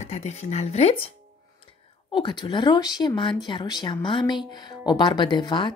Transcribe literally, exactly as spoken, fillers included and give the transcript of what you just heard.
Partea de final vreți? O căciulă roșie, mantia roșie a mamei, o barbă de vat.